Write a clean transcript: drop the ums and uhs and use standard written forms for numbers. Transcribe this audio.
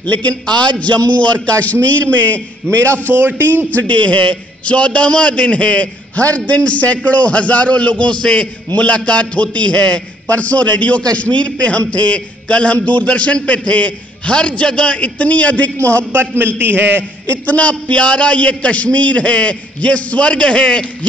लेकिन आज जम्मू और कश्मीर में मेरा 14th day है, 14वां दिन है। हर दिन सैकड़ों हजारों लोगों से मुलाकात होती है। परसों रेडियो कश्मीर पे हम थे, कल हम दूरदर्शन पे थे। हर जगह इतनी अधिक मोहब्बत मिलती है, इतना प्यारा ये कश्मीर है, ये स्वर्ग है।